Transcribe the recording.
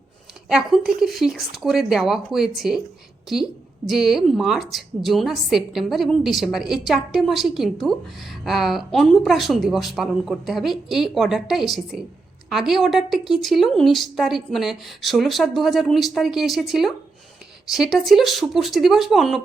এখন থেকে ফিক্সড করে দেওয়া হয়েছে কি যে মার্চ, জুন আর সেপ্টেম্বর এবং ডিসেম্বর, এই চারটে মাসে কিন্তু অন্নপ্রাশন দিবস পালন করতে হবে। এই অর্ডারটা এসেছে। আগে অর্ডারটা কি ছিল? 19 তারিখ, মানে 16/7/2019 তারিখে এসেছিল। সেটা ছিল সুপুষ্টি দিবস বা।